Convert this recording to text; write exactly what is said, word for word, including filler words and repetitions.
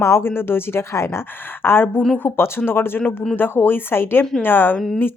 মাও কিন্তু দই চিড়া খায় না। আর বুনু খুব পছন্দ করার জন্য বুনু দেখো ওই সাইডে।